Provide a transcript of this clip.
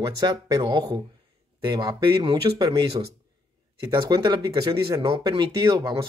WhatsApp, pero ojo, te va a pedir muchos permisos. Si te das cuenta, la aplicación dice no permitido. Vamos